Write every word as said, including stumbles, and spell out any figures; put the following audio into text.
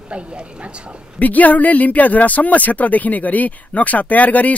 तयारीमा छ। विज्ञहरूले लिम्पियाधुरासम्म क्षेत्र देखिने गरी नक्सा तयार गरी।